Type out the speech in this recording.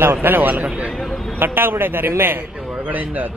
ಒಟ್ಟಿನಲ್ಲಿ ಒಳಗಡೆ ಕಟ್ಟಾಗ್ಬಿಟ್ಟೈತೆ ರಿಮ್ಮೆ. ಒಳಗಡೆಯಿಂದ.